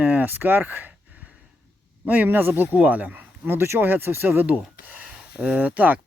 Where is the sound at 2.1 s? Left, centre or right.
Right.